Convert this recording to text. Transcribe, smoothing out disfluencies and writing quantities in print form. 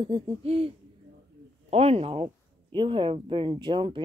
I know. You have been jumping.